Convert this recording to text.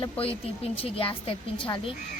పొయ్యి తీపించి గ్యాస్ తెప్పించాలి.